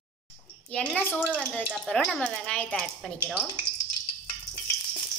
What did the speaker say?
எண்ணெய் சூடு வந்ததுக்கப்புறம் நம்ம வெங்காயத்தை ஆட் பண்ணிக்கிறோம்.